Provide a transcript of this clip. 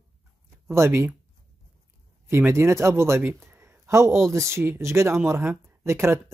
ظبي، في مدينة أبو ظبي. How old is she؟ إيش قد عمرها؟ ذكرت.